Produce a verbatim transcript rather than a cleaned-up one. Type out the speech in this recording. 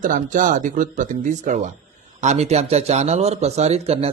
तर आमच्या अधिकृत प्रतिनिधीस कळवा. आम्ही ते आमच्या चॅनलवर प्रसारित करण्याचा.